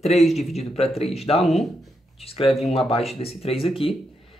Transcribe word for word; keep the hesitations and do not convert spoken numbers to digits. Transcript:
três dividido para três dá um. A gente escreve um abaixo desse três aqui.